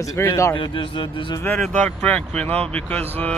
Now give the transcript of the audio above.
It's very dark. There's a very dark prank, you know, because.